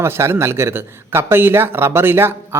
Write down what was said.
കാരണവശാലും നൽകരുത്. കപ്പയില, റബ്ബറില,